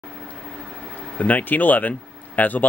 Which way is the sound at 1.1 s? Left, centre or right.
Left.